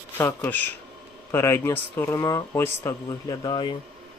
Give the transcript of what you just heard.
Також передня сторона ось так виглядає.